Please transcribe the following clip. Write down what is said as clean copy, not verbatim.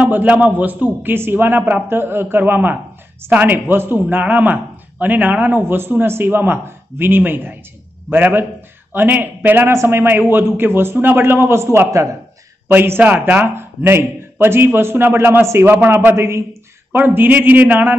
બદલામાં વસ્તુ કે સેવાના પ્રાપ્ત કરવામાં સ્થાને વસ્તુ નાણાંમાં અને નાણાંનો વસ્તુના સેવામાં વિનિમય થાય છે, બરાબર? અને પહેલાંના સમયમાં એવું હતું કે વસ્તુના બદલામાં વસ્તુ આપતા હતા, પૈસા હતા નહીં. પછી વસ્તુના બદલામાં સેવા પણ અપાતી હતી, પણ ધીરે ધીરે નાણાં.